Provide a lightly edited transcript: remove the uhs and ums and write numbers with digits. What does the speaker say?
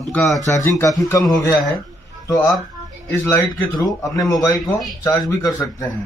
का चार्जिंग काफ़ी कम हो गया है, तो आप इस लाइट के थ्रू अपने मोबाइल को चार्ज भी कर सकते हैं।